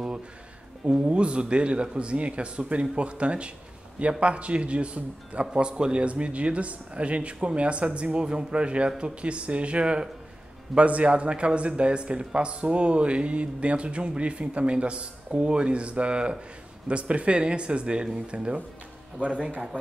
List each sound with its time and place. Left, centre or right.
0.8 s a man's voice: right
5.5 s speech: right
19.2 s a man's voice: left